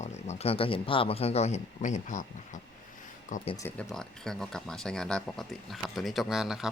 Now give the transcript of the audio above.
เลยบางเครื่องก็เห็นภาพบางเครื่องก็เห็นไม่เห็นภาพนะครับ ก็เปลี่ยนเสร็จเรียบร้อยเครื่องก็กลับมาใช้งานได้ปกตินะครับ ตัวนี้จบงานนะครับ